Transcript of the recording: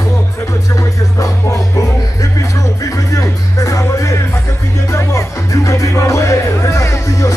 And put you in your stuff on, boo. It be true, be for you. That's how it is. I can be your number, you can be my way, and I can be your.